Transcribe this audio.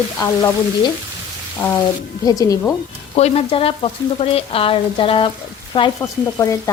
আর লবণ দিয়ে ভেজে নিব। কই মাছ যারা পছন্দ করে আর যারা ফ্রাই পছন্দ করে।